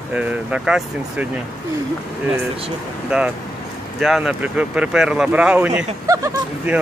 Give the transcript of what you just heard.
На кастинг сегодня. Да. Диана приперла брауни.